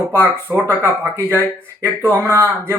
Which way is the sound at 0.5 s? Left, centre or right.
Right.